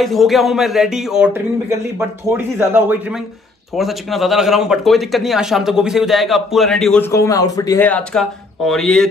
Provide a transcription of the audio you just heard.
हो गया हूं मैं रेडी और ट्रिमिंग भी कर ली, बट थोड़ी सी ज्यादा हो गई ट्रिमिंग, थोड़ा सा चिकना ज्यादा लग रहा हूँ, बट कोई दिक्कत नहीं, आज शाम तक वो भी सही हो जाएगा। पूरा रेडी हो चुका हूँ मैं, आउटफिट ये है आज का, और ये।